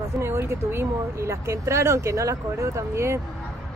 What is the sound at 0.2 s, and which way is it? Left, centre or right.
Speech, right.